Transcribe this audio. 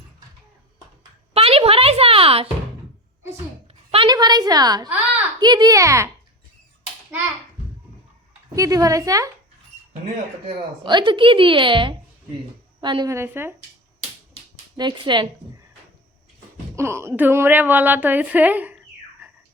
পানি ভরাইছাস? পানি ভরাইছাস? কি দিয়ে? কি দিয়ে ভরাইছে? ওই তো কি দিয়ে পানি ভরাইছে? দেখছেন, ধুমরে বলত হয়েছে।